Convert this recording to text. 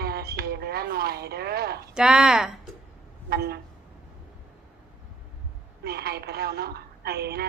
สิเหลือหน่อยเด้อ จ้า มันแม่ให้ไปแล้วเนาะไอ้นั่น